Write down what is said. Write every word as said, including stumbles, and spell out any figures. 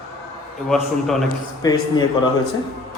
এই ওয়াশরুমটা অনেক স্পেস নিয়ে করা হয়েছে।